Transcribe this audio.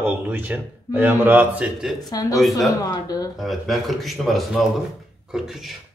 Olduğu için ayağımı rahatsız etti. Sende o sorun vardı. Evet, ben 43 numarasını aldım. 43.